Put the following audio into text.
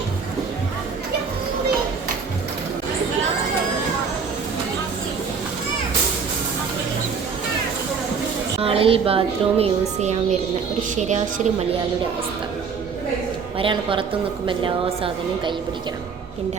മാളിൽ bathroom use ചെയ്യാൻ വരുന്ന ഒരു ശരാശരി മലയാളിയുടെ അവസ്ഥ. ഒരാൾ പുറത്ത് നിൽക്കുമ്പോൾ എല്ലാ സാധനവും കൈ പിടിക്കണം. എന്റെ.